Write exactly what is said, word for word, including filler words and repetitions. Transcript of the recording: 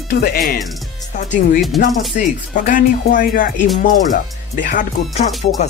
To the end. Starting with number six, Pagani Huayra Imola, the hardcore track focus.